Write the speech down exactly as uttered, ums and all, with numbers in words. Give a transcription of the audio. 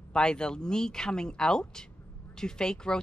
by the knee coming out to fake rotation.